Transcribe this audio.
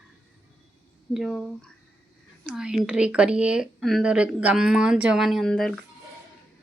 જો આ એન્ટ્રી કરીએ અંદર ગામમાં જવાની અંદર.